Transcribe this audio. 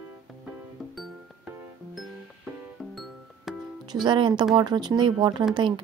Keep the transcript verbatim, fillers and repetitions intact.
చూసారా ఎంత వాటర్ వచ్చిందో? ఈ వాటర్ అంతా ఇంకి.